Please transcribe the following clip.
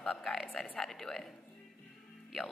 Up, guys. I just had to do it.